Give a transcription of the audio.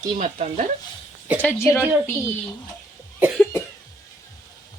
ಈ ಮತ್ತಂದ್ರೆ ಸಜ್ಜಿ ರೊಟ್ಟಿ.